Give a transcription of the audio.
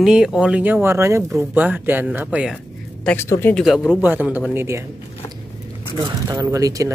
Ini olinya warnanya berubah dan apa ya, teksturnya juga berubah teman-teman. Ini dia. Aduh, tangan gue licin.